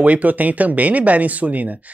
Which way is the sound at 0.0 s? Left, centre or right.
Right.